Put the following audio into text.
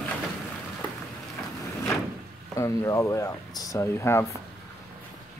And you're all the way out. So you have